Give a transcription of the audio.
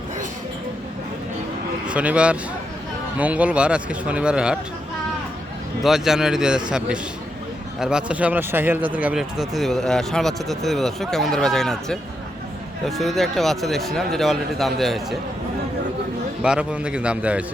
শনিবার, মঙ্গলবার, আজকে শনিবারের হাট, 10 জানুয়ারি 2026। আর বাচ্চা সহ আমরা শাহিওয়াল জাতের গাভীর একটু তথ্য দিব, ষাঁড় বাচ্চা তথ্য দিব দর্শক, কেমন দর বেচা কেনা হচ্ছে। তো শুরুতে একটা বাচ্চা দেখছিলাম যেটা অলরেডি দাম দেওয়া হয়েছে, 12 পর্যন্ত কিন্তু দাম দেওয়া হয়েছে।